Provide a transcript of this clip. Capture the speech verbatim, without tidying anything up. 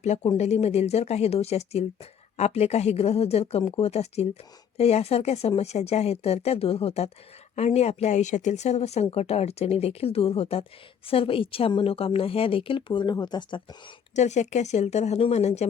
आपल्या कुंडलीमधील जर काही दोष असतील, आपले काही ग्रह जर कमकुवत असतील, तर यासारख्या समस्या ज्या आहेत तर त्या दूर होतात आणि आपल्या आयुष्यातील सर्व संकट अडचणी देखील दूर होतात. सर्व इच्छा मनोकामना ह्या देखील पूर्ण होत असतात. जर शक्य असेल तर हनुमानांच्या.